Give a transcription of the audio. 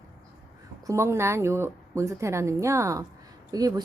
구멍난 요 몬스테라는요, 여기.